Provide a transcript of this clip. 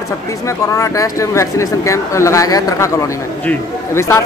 36 में corona test एवं vaccination camp लगाया गया तरखा कॉलोनी में। जी। विस्तार।